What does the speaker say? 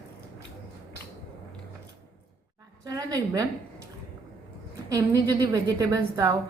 বাচ্চারা দেখবে এমনি যদি ভেজিটেবলস দাও।